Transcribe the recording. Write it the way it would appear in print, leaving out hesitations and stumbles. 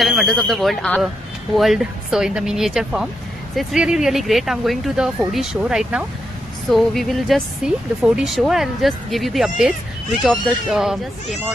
Seven wonders of the world are world, so in the miniature form. So it's really really great. I'm going to the 4D show right now. So we will just see the 4D show. I'll just give you the updates which of the just came out.